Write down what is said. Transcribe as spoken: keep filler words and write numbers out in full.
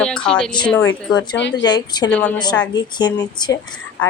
খাওয়ার জন্য ওয়েট করছিলাম। তো যাই হোক, ছেলে মানুষ আগেই খেয়ে নিচ্ছে। আর।